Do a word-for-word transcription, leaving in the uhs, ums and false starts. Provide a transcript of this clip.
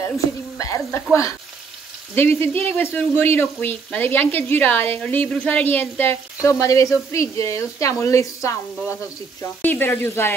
La luce di merda qua. Devi sentire questo rumorino qui, ma devi anche girare, non devi bruciare niente. Insomma, deve soffriggere, non stiamo lessando la salsiccia. Libero di usare.